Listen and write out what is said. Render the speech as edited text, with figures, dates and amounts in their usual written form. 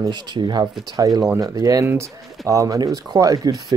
Managed to have the tail on at the end, and it was quite a good